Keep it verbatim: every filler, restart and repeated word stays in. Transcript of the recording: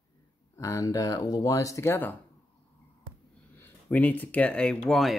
and uh, all the wires together. We need to get a wire.